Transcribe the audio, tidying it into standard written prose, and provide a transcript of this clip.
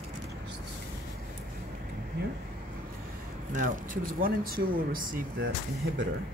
Just here. Now, tubes 1 and 2 will receive the inhibitor.